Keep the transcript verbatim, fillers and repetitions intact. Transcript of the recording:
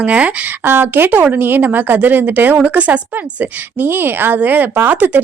கேட்ட உடனே நம்ம கதிர் இருந்துட்டு, உனக்கு சஸ்பென்ஸ், நீ அதை பார்த்து.